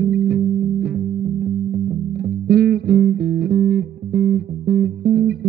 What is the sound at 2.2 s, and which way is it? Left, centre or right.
Music, right.